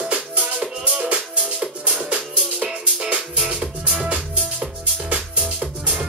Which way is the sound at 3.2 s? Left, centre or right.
Centre.